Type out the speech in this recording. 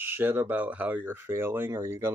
Shit about how you're failing? Are you gonna